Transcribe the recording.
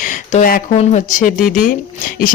তো এখন হচ্ছে দিদি।